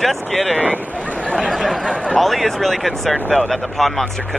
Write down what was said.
Just kidding. Ollie is really concerned though that the pond monster could